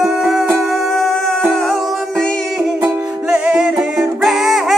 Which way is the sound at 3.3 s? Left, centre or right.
Centre.